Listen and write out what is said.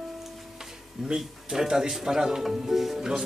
Mi treta disparado los.